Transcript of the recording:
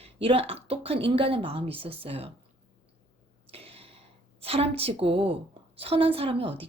이런 악독한 인간의 마음이 있었어요. 사람치고 선한 사람이 어디